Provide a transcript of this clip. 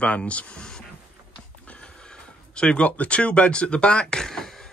Vans. So you've got the two beds at the back.